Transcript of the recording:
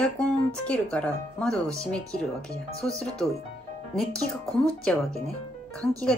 アコンつけるから窓を閉め切るわけじゃん。そうすると熱気がこもっちゃうわけね。換気が。